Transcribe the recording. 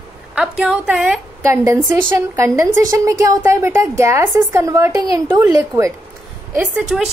अब क्या होता है? कंडेंसेशन। कंडेंसेशन में क्या होता है बेटा? Gas is converting into liquid. इस सिचुएशन।